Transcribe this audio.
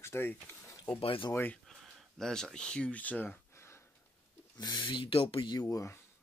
Day. Oh, by the way, there's a huge VW.